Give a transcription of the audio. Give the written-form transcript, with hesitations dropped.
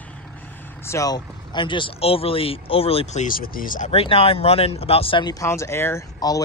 So I'm just overly, overly pleased with these. Right now I'm running about 70 pounds of air all the way.